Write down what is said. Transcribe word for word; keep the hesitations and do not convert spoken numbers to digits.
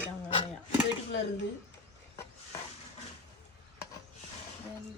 வீட்டுக்குள்ள இருந்து.